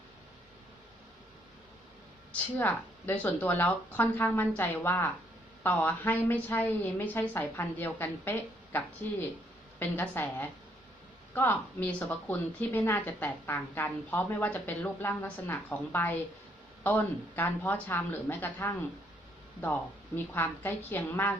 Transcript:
เชื่อโดยส่วนตัวแล้วค่อนข้างมั่นใจว่าต่อให้ไม่ใช่สายพันธุ์เดียวกันเป๊ะกับที่เป็นกระแส ก็มีสรรพคุณที่ไม่น่าจะแตกต่างกัน เพราะไม่ว่าจะเป็นรูปร่างลักษณะของใบต้น การเพาะชำหรือแม้กระทั่ง ดอกมีความใกล้เคียงมาก